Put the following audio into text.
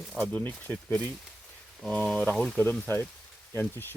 आधुनिक शेतकरी राहुल कदम साहेब यांच्याशी.